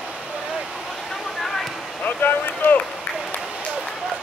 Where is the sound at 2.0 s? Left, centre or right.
Left.